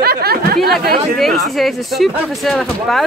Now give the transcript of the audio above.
Villa Crazy Daisies heeft een supergezellige buiten.